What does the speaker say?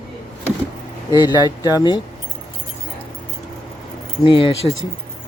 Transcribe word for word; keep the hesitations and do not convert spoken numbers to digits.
এই লাইটটা আমি নিয়ে এসেছি।